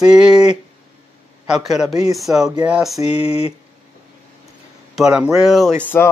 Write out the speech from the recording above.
How could I be so gassy? But I'm really sorry.